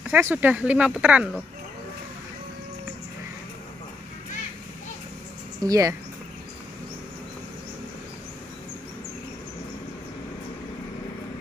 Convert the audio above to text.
Saya sudah 5 putaran loh. Iya.